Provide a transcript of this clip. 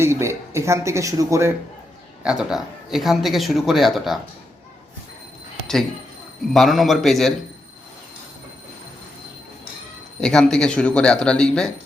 লিখবে এখান থেকে শুরু করে এতটা, এখান থেকে শুরু করে এতটা। ঠিক 12 নম্বর পেজের এখান থেকে শুরু করে এতটা লিখবে।